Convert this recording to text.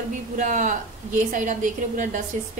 भी पूरा ये साइड आप देख रहे हो पूरा डस्ट इस पे।